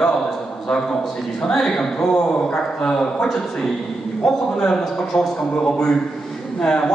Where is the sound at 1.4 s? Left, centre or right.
Centre.